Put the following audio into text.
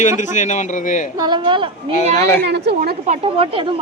வந்துருச்சுன்னா என்ன பண்றது? நல்ல வேலை நீ யாரை நினைச்சு உனக்கு பட்டை போட்டு எதுவும்.